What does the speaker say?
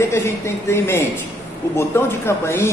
Que a gente tem que ter em mente? O botão de campainha.